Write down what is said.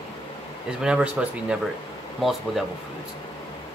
Is never supposed to be never multiple devil fruits.